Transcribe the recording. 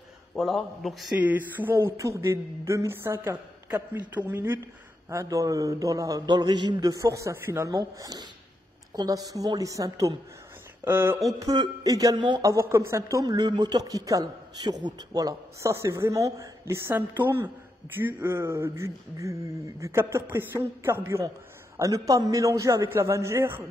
Voilà, donc c'est souvent autour des 2005 à 4000 tours minute, hein, dans le régime de force, hein, finalement, qu'on a souvent les symptômes. On peut également avoir comme symptôme le moteur qui cale sur route. Voilà, ça c'est vraiment les symptômes du capteur pression carburant. À ne pas mélanger avec l'Avenger.